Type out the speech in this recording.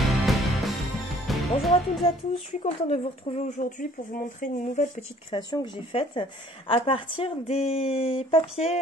Bonjour à toutes et à tous, je suis contente de vous retrouver aujourd'hui pour vous montrer une nouvelle petite création que j'ai faite à partir des papiers.